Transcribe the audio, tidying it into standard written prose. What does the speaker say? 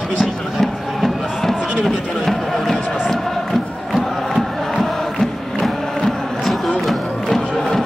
厳しい戦いが続いています。次に向けての意気込みをお願いします。